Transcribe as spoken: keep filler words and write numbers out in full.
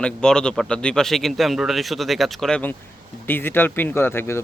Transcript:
অনেক বড় দোপাট্টা, দুই পাশেই কিন্তু এমব্রয়ডারি সুতো দিয়ে কাজ করা এবং ডিজিটাল প্রিন্ট করা থাকবে।